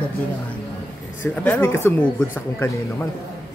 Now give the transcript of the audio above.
Gabi naman. Okay. So, at least di ka sumugod sa kung kanino man.